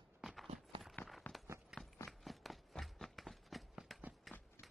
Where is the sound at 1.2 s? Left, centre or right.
Left.